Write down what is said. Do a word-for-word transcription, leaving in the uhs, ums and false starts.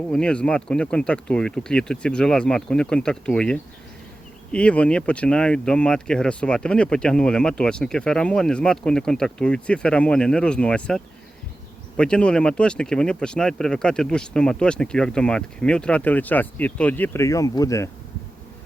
Вони з маткою не контактують, у клітоці бджола з маткою не контактує. І вони починають до матки грасувати. Вони потягнули маточники, феромони, з маткою не контактують, ці феромони не розносять. Потягнули маточники, вони починають привикати дужче до маточників, як до матки. Ми втратили час, і тоді прийом буде.